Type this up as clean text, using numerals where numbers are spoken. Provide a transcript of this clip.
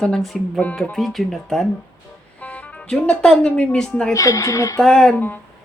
Ng Simbang Gabi, Jonathan. Jonathan, namimiss na kita, Jonathan.